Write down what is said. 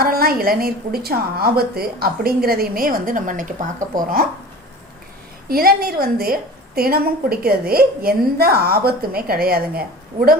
யாரெல்லாம் இளநீர் குடித்தா ஆபத்து அப்படிங்கிறதையுமே வந்து நம்ம இன்றைக்கி பார்க்க போகிறோம். இளநீர் வந்து தினமும் குடிக்கிறது எந்த ஆபத்துமே கிடையாதுங்க. உடம்பு.